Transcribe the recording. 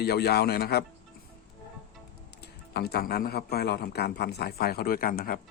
ยาวๆหน่อยนะครับ หลังจากนั้นนะครับก็ให้เราทำการพันสายไฟเข้าด้วยกันนะครับ